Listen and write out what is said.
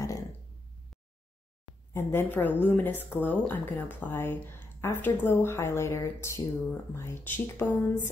In. And then for a luminous glow, I'm gonna apply Afterglo highlighter to my cheekbones.